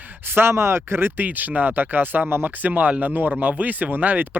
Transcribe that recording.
Сама критична, така сама максимальна норма висіву, навіть при